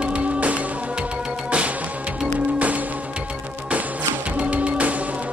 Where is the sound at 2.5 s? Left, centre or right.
Right.